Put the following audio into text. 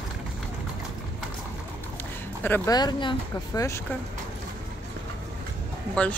Реберня, кафешка.